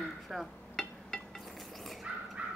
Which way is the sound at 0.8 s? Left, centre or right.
Centre.